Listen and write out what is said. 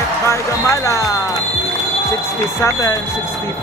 By Gamala. 67-64.